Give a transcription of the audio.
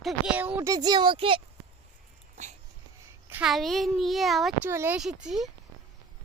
থেকে উঠেছে, ওকে খাইয়ে নিয়ে আবার চলে এসেছি।